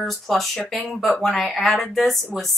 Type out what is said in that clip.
plus shipping, but when I added this, it was